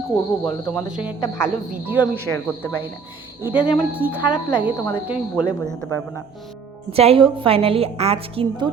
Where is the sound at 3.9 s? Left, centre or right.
Centre.